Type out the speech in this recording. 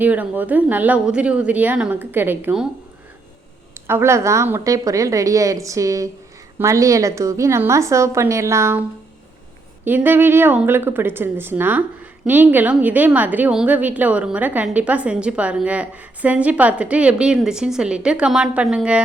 விடும்போது நல்லா உதிரி உதிரியாக நமக்கு கிடைக்கும். அவ்வளோதான், முட்டை பொரியல் ரெடி ஆயிடுச்சு. மல்லி இலை தூவி நம்ம சர்வ் பண்ணிடலாம். இந்த வீடியோ உங்களுக்கு பிடிச்சிருந்துச்சுன்னா நீங்களும் இதே மாதிரி உங்கள் வீட்டில் ஒரு முறை கண்டிப்பாக செஞ்சு பாருங்கள். செஞ்சு பார்த்துட்டு எப்படி இருந்துச்சுன்னு சொல்லிட்டு கமெண்ட் பண்ணுங்கள்.